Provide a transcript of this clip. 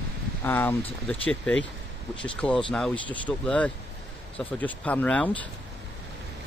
And the chippy, which is closed now, is just up there. So if I just pan round.